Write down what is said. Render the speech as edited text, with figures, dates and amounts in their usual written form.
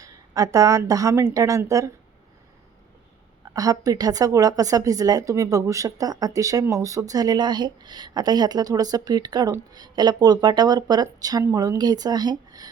आता 10 मिनटानंतर हा पिठाचा गोळा कसा भिजला आहे तुम्ही बघू शकता, अतिशय मऊसूत झालेला आहे. आता ह्यातलं थोडंसं पीठ काढून याला पोळपाटावर परत छान मळून घ्यायचं आहे.